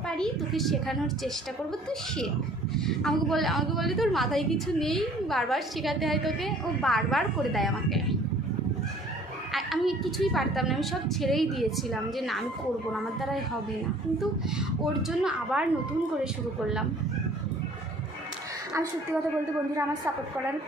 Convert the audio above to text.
পারি তোকে শেখানোর চেষ্টা করবো, তুই শেখ। আমাকে বলে তোর মাথায় কিছু নেই, বারবার শেখাতে হয় তোকে। ও বারবার করে দেয় আমাকে। আর আমি কিছুই পারতাম না, আমি সব ছেড়েই দিয়েছিলাম যে না আমি করবো না, আমার দ্বারাই হবে না। কিন্তু ওর জন্য আবার নতুন করে শুরু করলাম। আর সত্যি কথা বলতে বন্ধুরা, আমার সাপোর্ট করার